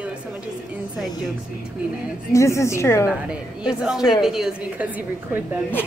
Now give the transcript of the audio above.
So much as inside jokes between us. This is true. About it. It's only videos because you record them.